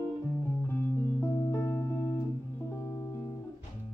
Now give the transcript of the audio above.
(no speech)